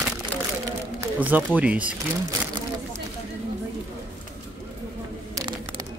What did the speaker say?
Запорізькі.